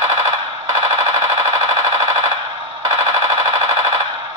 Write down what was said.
(no speech)